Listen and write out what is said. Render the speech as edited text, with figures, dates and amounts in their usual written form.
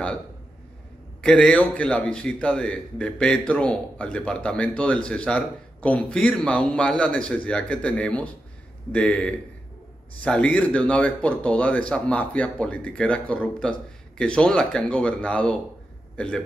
Creo que la visita de Petro al departamento del Cesar confirma aún más la necesidad que tenemos de salir de una vez por todas de esas mafias politiqueras corruptas que son las que han gobernado el departamento.